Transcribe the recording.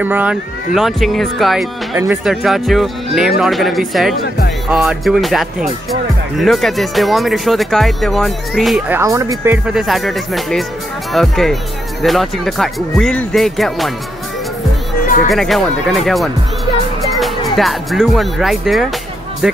Imran launching his kite and Mr. Chachu, name not gonna be said, doing that thing. Look at this. They want me to show the kite. They want free. I want to be paid for this advertisement, please. Okay, they're launching the kite. Will they get one? They're gonna get one. They're gonna get one. That blue one right there. They're